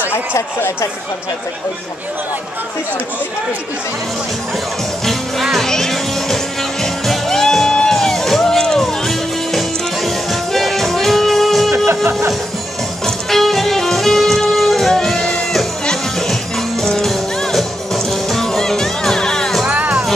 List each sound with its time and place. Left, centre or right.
0.1 s speech: left
5.0 s music: centre
11.7 s music: right
13.0 s music: centre
19.7 s music: right